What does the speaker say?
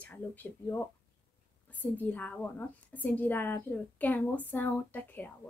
ချာလုပ်ဖြစ်ပြီးတော့ အဆင်ပြေလာတာပေါ့နော်။အဆင်ပြေလာတာဖြစ်လို့ကံကိုစမ်းရောတက်ခဲ့တာပေါ့။